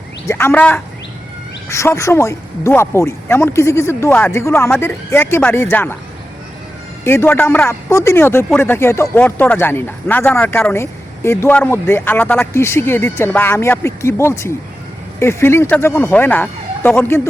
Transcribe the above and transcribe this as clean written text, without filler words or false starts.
যে আমরা সব সময় দোয়া পড়ি, এমন কিছু কিছু দোয়া যেগুলো আমাদের একেবারেই জানা, এই দোয়াটা আমরা প্রতিনিয়তই পড়ে থাকি, হয়তো অর্থটা জানি না, না জানার কারণে এই দোয়ার মধ্যে আল্লাহ তাআলা কী শিখিয়ে দিচ্ছেন বা আমি আপনি কি বলছি, এই ফিলিংসটা যখন হয় না তখন কিন্তু।